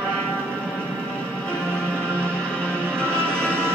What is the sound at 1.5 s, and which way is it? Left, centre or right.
Music, centre.